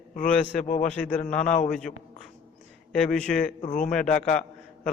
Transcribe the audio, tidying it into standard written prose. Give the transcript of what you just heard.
রয়েছে প্রবাসীদের নানা অভিযোগ। এ বিষয়ে রোমে ঢাকা।